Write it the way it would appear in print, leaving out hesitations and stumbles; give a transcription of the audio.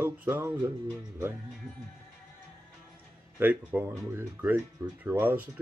Folk songs of the land. They perform with great virtuosity.